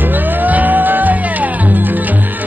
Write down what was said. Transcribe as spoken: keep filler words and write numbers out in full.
Oh, yeah.